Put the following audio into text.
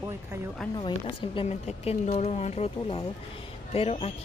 Hoy cayó al 90, simplemente que no lo han rotulado. Pero aquí.